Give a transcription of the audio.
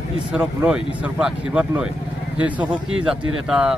ঈশ্বৰক লৈ, ঈশ্বৰৰ পৰা আশীৰ্বাদ লৈ সেই চহকী জাতিৰ এটা।